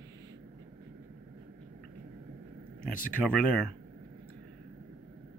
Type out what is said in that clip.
That's the cover there.